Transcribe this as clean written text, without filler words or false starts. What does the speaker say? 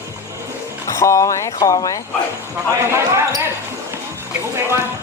คอไหมคอไหม เอาไปเล่น เก็บลูกไปก่อน